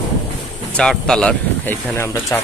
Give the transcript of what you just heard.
চারতলার, এখানে আমরা চার